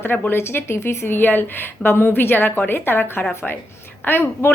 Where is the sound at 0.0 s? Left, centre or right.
Left.